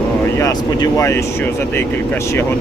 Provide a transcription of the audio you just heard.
Я сподіваюся, що за декілька ще годин.